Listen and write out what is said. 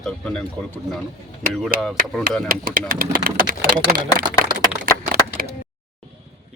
తరఫున నేను కోరుకుంటున్నాను. మీరు కూడా సపోర్ట్ ఉంటుందని అనుకుంటున్నాను. తప్పకుండా.